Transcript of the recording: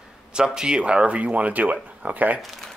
It's up to you, however you want to do it, okay?